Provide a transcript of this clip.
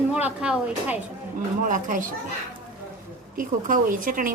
મોળા ખાવા હોય ખાઈ શકે. મોળા ખાઈ શકે, તીખું ખાવું એ ચટણી.